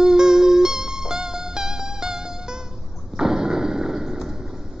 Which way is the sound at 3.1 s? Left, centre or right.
Centre.